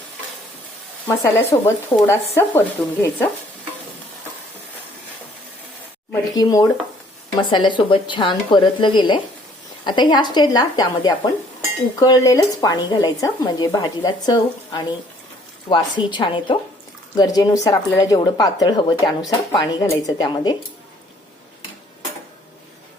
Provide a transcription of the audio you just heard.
मसाल्यासोबत थोडासा परतून घ्यायचं. मटकी मोड मसाल्यासोबत छान परतलं गेलंय. आता ह्या स्टेजला त्यामध्ये आपण उकळलेलंच पाणी घालायचं, म्हणजे भाजीला चव आणि वासही छान येतो. गरजेनुसार आपल्याला जेवढं पातळ हवं त्यानुसार पाणी घालायचं त्यामध्ये.